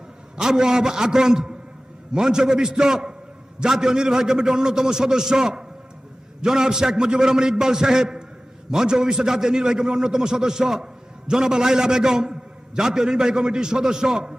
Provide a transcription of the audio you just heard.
আবু ওয়াহাব আকন্দ, মঞ্চ উপবিষ্ট জাতীয় নির্বাহী কমিটির অন্যতম সদস্য জনাব শেখ মুজিবুর রহমান ইকবাল সাহেব, মঞ্চ উপবিষ্ট জাতীয় নির্বাহী কমিটির অন্যতম সদস্য জনাবা লাইলা বেগম, জাতীয় নির্বাহী কমিটির সদস্য।